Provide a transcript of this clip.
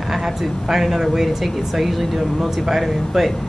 I have to find another way to take it. So I usually do a multivitamin. But